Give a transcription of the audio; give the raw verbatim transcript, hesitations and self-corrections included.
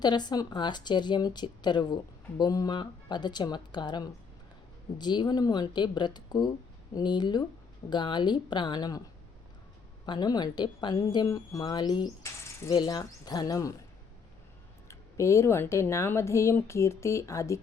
రసం ఆశ్చర్యం చిత్తరువు బొమ్మ పదచమత్కారం. జీవనము అంటే బ్రతుకు, నీళ్ళు, గాలి, ప్రాణం. పణం అంటే పందెం, మాలి, వెల, ధనం. పేరు అంటే నామధేయం, కీర్తి, అధి.